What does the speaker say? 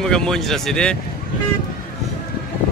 موگه مونج رسیده.